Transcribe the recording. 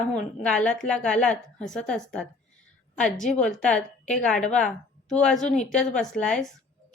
पाहून गालातल्या गालात हसत असतात. आजी बोलतात, ए गाढवा, तू अजून इथेच बसलायस?